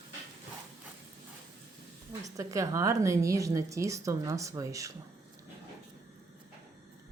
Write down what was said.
Ось таке гарне ніжне тісто в нас вийшло.